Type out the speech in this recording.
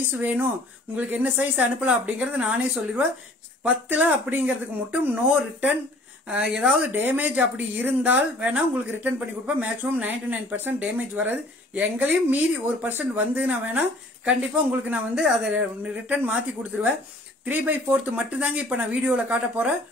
வேணும், உங்களுக்கு என்ன சைஸ் அனுப்பலாம் அப்படிங்கறத நானே சொல்லிடுவேன். 10ல அப்படிங்கிறதுக்கு மட்டும் நோ ரிட்டர்ன். ஏதாவது டேமேஜ் அப்படி இருந்தால் வேணா உங்களுக்கு ரிட்டர்ன் பண்ணி கொடுப்பேன். மேக்ஸிமம் 99% டேமேஜ் வராது. எங்களையும் மீறி 1% வந்துன்னா வேணா கண்டிப்பா உங்களுக்கு நான் வந்து அதை ரிட்டர்ன் மாத்தி கொடுத்துருவேன். 3/4 மட்டும்தாங்க இப்ப நான் வீடியோல காட்ட போறேன்.